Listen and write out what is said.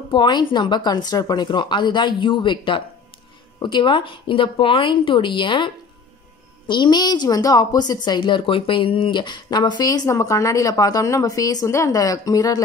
Point நம்ம consider பண்ணிக்கிறோம், அதுதான் you vector. ஓகேவா? இந்த பாயிண்ட்டுடைய இமேஜ் வந்து ஆப்போசிட் சைடில் இருக்கும். இப்போ இங்கே நம்ம ஃபேஸ் நம்ம கண்ணாடியில் பார்த்தோம்னா நம்ம ஃபேஸ் வந்து அந்த மிரரில்.